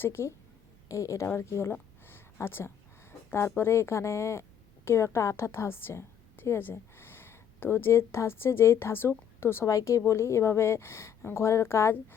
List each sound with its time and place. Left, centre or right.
0.0 s a woman's voice: left
0.9 s a woman's voice: left
9.6 s a woman's voice: left